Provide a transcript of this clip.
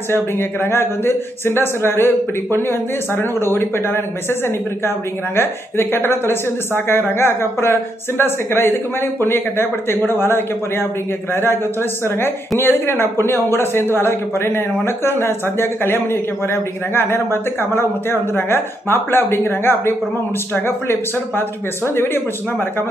அப்படின்னு கேட்கறாங்க. அதுக்கு வந்து சிண்டா சொல்றாரு, இப்படி பொண்ணு வந்து சரணு கூட ஓடி போயிட்டாலும் எனக்கு மெசேஜ் அனுப்பியிருக்கா அப்படிங்கிறாங்க. இதை கேட்டாலும் துளசி வந்து சாக்காகிறாங்க. அதுக்கப்புறம் சின்ராஸ் கேட்கிறா, இதுக்கு மேலே பொண்ணியை கட்டாயப்படுத்தி என் கூட வாழ வைக்க போறியா அப்படின்னு கேட்கிறாரு. அதுக்கு துளசி சொல்றாங்க, நீ எதுக்கு நான் பொண்ணி அவங்க கூட சேர்ந்து வாழ வைக்க போறேன், நான் உனக்கு நான் சந்தியாவுக்கு கல்யாணம் பண்ணி வைக்க போறேன் அப்படிங்கிறாங்க. அந்நேரம் பார்த்து கமலா முத்தையா வந்துடுறாங்க. மாப்பிள்ளை அப்படிங்கிறாங்க. அப்படியே புறமா முடிச்சுட்டாங்க. ஃபுல் எபிசோட் பார்த்துட்டு பேசுவோம். இந்த வீடியோ பிடிச்சிருந்தா மறக்காம.